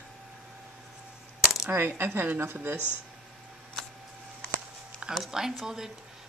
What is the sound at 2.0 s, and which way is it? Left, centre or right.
Speech, right.